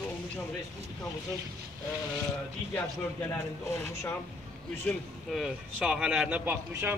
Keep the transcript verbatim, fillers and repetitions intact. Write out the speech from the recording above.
Olmuşam, Respublikamızın e, digər bölgələrində olmuşam, üzüm e, sahələrinə baxmışam.